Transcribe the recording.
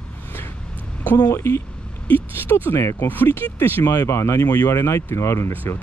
この一つね、この振り切ってしまえば何も言われないっていうのがあるんですよ。